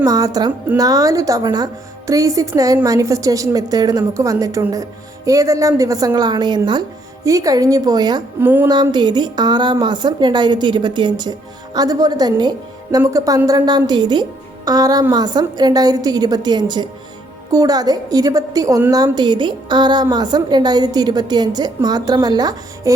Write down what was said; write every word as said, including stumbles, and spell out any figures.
മാത്രം നാല് തവണ three six nine manifestation method നമുക്ക് വന്നിട്ടുണ്ട്. ഏതെല്ലാം ദിവസങ്ങളാണ് എന്നാൽ, ഈ കഴിഞ്ഞു പോയ മൂന്നാം തീയതി ആറാം മാസം രണ്ടായിരത്തി ഇരുപത്തിയഞ്ച്, അതുപോലെ തന്നെ നമുക്ക് പന്ത്രണ്ടാം തീയതി ആറാം മാസം രണ്ടായിരത്തി ഇരുപത്തിയഞ്ച്, കൂടാതെ ഇരുപത്തി ഒന്നാം തീയതി ആറാം മാസം രണ്ടായിരത്തി ഇരുപത്തിയഞ്ച് മാത്രമല്ല.